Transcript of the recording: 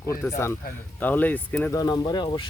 করতে চান তাহলে স্ক্রিনে দেওয়া নাম্বারে অবশ্যই।